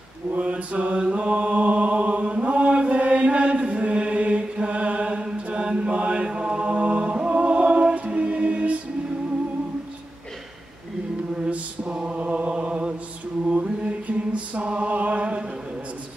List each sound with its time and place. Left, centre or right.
0.4 s mantra: right
5.5 s chant: right
8.1 s choir: right
11.9 s mantra: right
12.2 s chant: right
13.5 s mantra: right